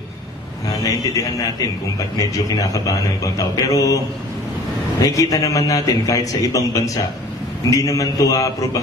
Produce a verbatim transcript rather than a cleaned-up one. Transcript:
Uh, naintindihan natin kung ba't medyo kinakabahan ng ibang tao. Pero nakikita naman natin kahit sa ibang bansa, hindi naman ito aaprobahan.